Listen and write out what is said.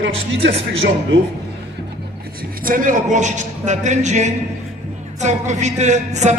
Rocznicę swych rządów chcemy ogłosić na ten dzień całkowite.